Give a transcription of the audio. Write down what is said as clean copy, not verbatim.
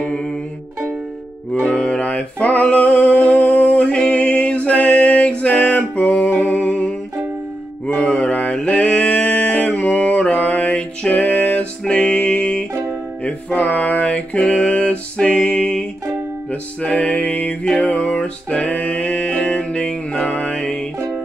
Would I follow his example? Would I live more righteously if I could see the Savior standing nigh?